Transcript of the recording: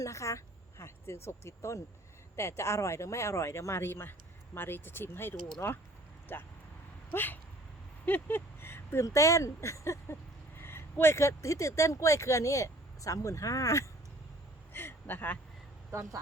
นะคะค่ะสุกติดต้น แต่จะอร่อยหรือไม่อร่อยเดี๋ยวมารีมา มารีจะชิมให้ดูเนาะจ้ะ ว้าย ตื่นเต้น กล้วยเครือที่ตื่นเต้นกล้วยเครือนี้35,000นะคะ ตอน